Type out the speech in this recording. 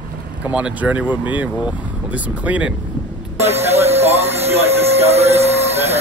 Come on a journey with me and we'll do some cleaning. Like Ellen Fong, she like discovers that her